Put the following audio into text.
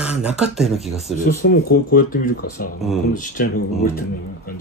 なかったような気がする。そうするともうこうやって見るかさ、このちっちゃいのが動いてるの感じ。